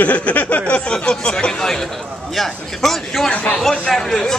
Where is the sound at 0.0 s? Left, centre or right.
Left.